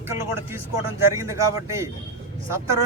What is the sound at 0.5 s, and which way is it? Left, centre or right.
Speech, centre.